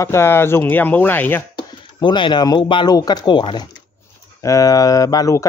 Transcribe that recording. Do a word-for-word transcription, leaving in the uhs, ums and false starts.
Bác dùng em mẫu này nhá. Mẫu này là mẫu ba lô cắt cỏ này. À, ba lô cắt.